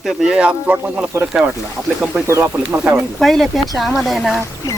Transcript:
ते म्हणजे या प्लॉटमध्ये मला फरक काय वाटला? आपल्या कंपनी प्लॉट वापरले, तुम्हाला काय वाटलं? पहिल्यापेक्षा आम्हाला आहे ना.